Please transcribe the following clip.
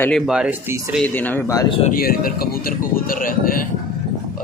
पहली बारिश तीसरे ही दिन अभी बारिश हो रही है और इधर कबूतर कबूतर रहते हैं।